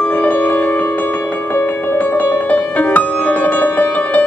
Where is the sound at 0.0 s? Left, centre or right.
Left.